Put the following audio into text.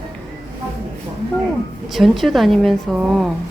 전주 다니면서.